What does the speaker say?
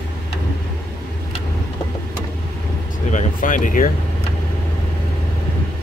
See if I can find it here.